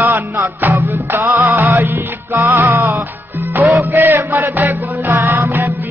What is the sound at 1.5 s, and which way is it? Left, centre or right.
Music, right.